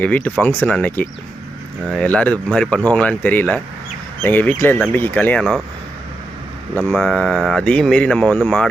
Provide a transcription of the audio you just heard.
எங்கள் வீட்டு ஃபங்க்ஷன் அன்னைக்கு எல்லோரும் இது மாதிரி பண்ணுவாங்களான்னு தெரியல. எங்கள் வீட்டில் என் தம்பிக்கு கல்யாணம். நம்ம அதையும் மீறி நம்ம வந்து மாடை.